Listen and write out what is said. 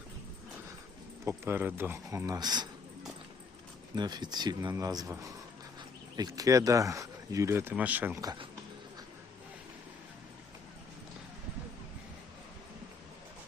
Попереду у нас неофіційна назва Ікеда Юлія Тимошенка.